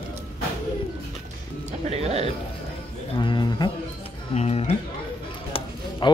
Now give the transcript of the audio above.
That's pretty good.